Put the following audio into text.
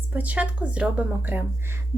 Спочатку зробимо крем.